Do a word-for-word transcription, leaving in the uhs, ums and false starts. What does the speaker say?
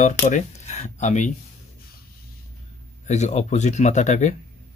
দেওয়ার পরে আমি এই যে অপোজিট মাথাটাকে।